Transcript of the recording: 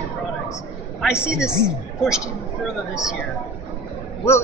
Products. I see this pushed even further this year. Well,